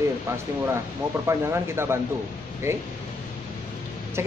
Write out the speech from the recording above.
Pasti murah. Mau perpanjangan kita bantu. Oke. Cek.